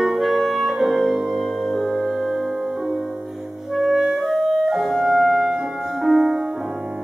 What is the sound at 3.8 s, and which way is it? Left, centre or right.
Clarinet, centre.